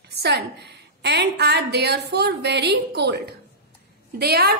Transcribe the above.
Sun and are therefore very cold. They are